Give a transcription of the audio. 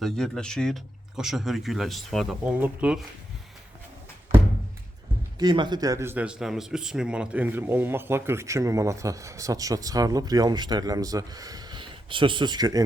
Yerləşir. Qoşa hörgü ilə istifadə olunubdur. Qiyməti, dəyərli izləyicilərimiz, 3000 manat endirim olunmaqla 42.000 manata satışa çıxarılıb. Real müştərilərimizə sözsüz ki,